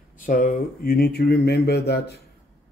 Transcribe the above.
So you need to remember that.